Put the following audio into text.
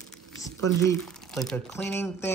Spongy, like a cleaning thing.